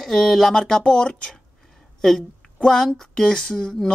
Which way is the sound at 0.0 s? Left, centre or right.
Centre.